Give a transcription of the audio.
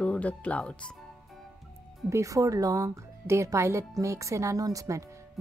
Through the clouds. Before long, their pilot makes an announcement.